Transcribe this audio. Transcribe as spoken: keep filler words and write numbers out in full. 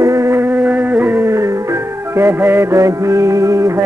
कह रही है।